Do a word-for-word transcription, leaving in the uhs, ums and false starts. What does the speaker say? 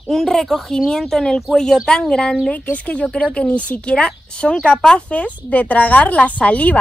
Un recogimiento en el cuello tan grande que es que yo creo que ni siquiera son capaces de tragar la saliva.